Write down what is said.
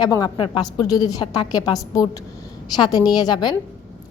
এবং আপনার পাসপোর্ট যদি থাকে, পাসপোর্ট সাথে নিয়ে যাবেন।